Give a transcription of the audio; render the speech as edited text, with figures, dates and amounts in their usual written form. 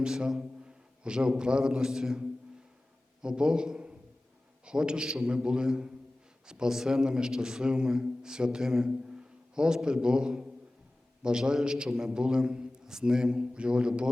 Вже в праведності, бо Бог хоче, щоб ми були спасенними, щасливими, святими. Господь Бог бажає, щоб ми були з Ним у Його любові.